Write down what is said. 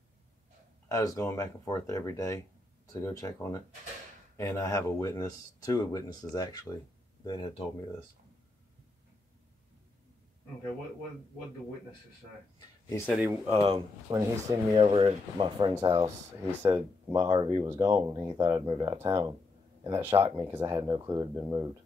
I was going back and forth every day to go check on it. And I have a witness, two witnesses actually, that had told me this. Okay, what did the witnesses say? He said when he seen me over at my friend's house, he said my RV was gone and he thought I'd moved out of town. And that shocked me because I had no clue it had been moved.